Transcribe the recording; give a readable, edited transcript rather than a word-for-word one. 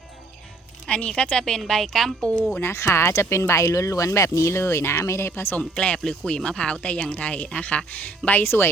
อันนี้ก็จะเป็นใบก้ามปูนะคะ จะเป็นใบล้วนๆแบบนี้เลยนะ ไม่ได้ผสมแกลบหรือขุยมะพร้าวแต่อย่างใดนะคะ ใบสวย